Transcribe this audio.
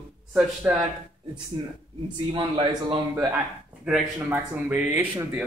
such that its Z1 lies along the direction of maximum variation of the